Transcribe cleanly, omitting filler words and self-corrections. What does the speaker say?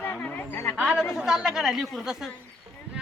आलं तसं चाललं का नाही लेकरू तसं.